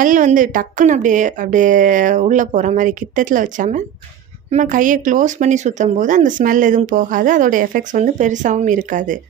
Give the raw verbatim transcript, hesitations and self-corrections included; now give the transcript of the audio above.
Smell வந்து டக்குன்னு அப்படியே அப்படியே உள்ளே போகிற மாதிரி கிட்டத்தில் வச்சாமல் நம்ம கையை க்ளோஸ் பண்ணி சுற்றும் போது அந்த ஸ்மெல் எதுவும் போகாது, அதோடய எஃபெக்ட்ஸ் வந்து பெருசாகவும் இருக்காது.